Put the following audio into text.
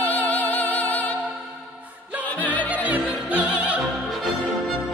La libertà.